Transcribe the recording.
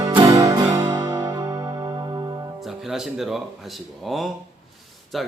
자, 편하신 대로 하시고. 자,